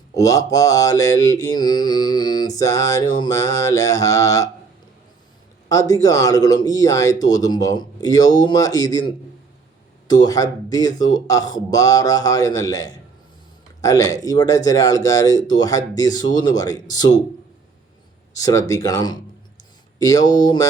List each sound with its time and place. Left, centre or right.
0.1 s mantra: centre
5.6 s mantra: centre
18.3 s mantra: centre